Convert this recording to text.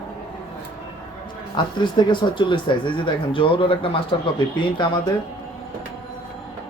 38 থেকে 46 সাইজ। এই যে দেখেন, জহরের একটা master copy print আমাদের।